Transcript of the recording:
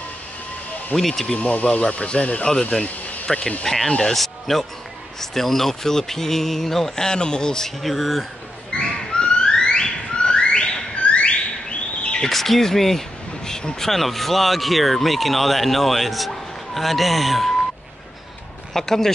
We need to be more well represented other than frickin' pandas. Nope, still no Filipino animals here. Excuse me, I'm trying to vlog here, making all that noise. Ah, damn. How come there's